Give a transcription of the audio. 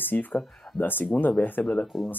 Específica da segunda vértebra da coluna.